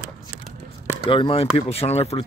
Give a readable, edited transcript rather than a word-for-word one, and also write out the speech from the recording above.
Gotta remind people, sign up for the